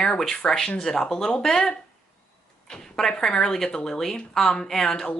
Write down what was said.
Which freshens it up a little bit. But I primarily get the lily, and a